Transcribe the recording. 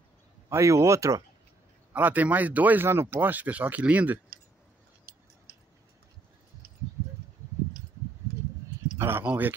Aí o outro, ó. Olha lá, tem mais dois lá no poste, pessoal, que lindo. Olha lá, vamos ver aqui.